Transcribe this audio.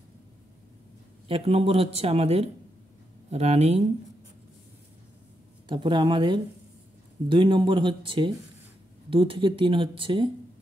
1 নম্বর হচ্ছে আমাদের রানিং, তারপরে আমাদের 2 নম্বর হচ্ছে 2 থেকে 3 হচ্ছে।